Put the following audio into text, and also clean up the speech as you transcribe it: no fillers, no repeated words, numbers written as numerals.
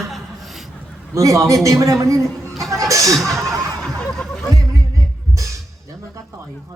มือกลอง นี่ตีไม่ได้มานี่นี่ มานี่มานี่มานี่ เดี๋ยวมันก็ต่อยเขา